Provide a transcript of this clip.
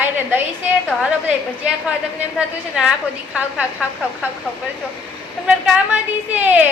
દહીં છે. તો હાલો બધા ભજીયા ખાવા. તમને એમ થતું છે ને આખો દી ખાવ ખાવ ખાવ ખાવ ખાવ ખાવ કરશો, તમારે કામ જ છે.